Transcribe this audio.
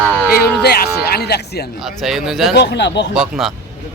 এই অনুযায়ী আছে, আনি রাখছি আমি। আচ্ছা, এই অনুযায়ী। বকনা, বকনা। বকনা।